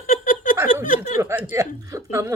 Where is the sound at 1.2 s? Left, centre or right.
Centre.